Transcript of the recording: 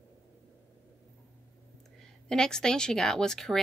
The next thing she got was